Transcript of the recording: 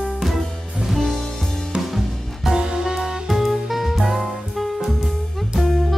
(no speech)